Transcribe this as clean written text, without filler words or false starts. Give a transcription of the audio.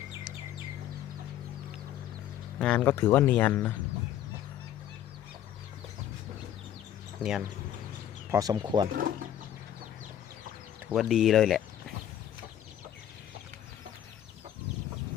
งานก็ถือว่าเนียนนะ เนียน พอสมควร ถือว่าดีเลยแหละ